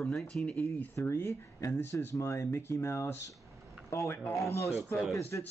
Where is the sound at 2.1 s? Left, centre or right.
Left.